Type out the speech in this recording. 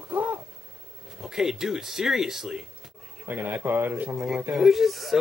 Up. Okay, dude, seriously. Like an iPod or something like that. You're just so.